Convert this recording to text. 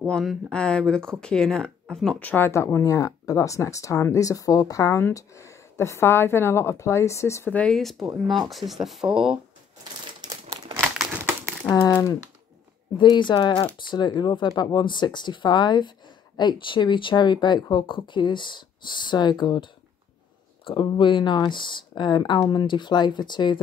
One with a cookie in it. I've not tried that one yet, but that's next time. These are £4. They're £5 in a lot of places for these, but in Marks's they're £4. These I absolutely love. They're about 165. 8 chewy cherry Bakewell cookies. So good. Got a really nice almondy flavour to